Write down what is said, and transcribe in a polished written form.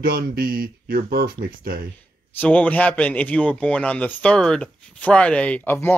Done be your birth mixday. So what would happen if you were born on the third Friday of March?